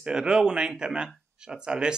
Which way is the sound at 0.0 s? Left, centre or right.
Centre.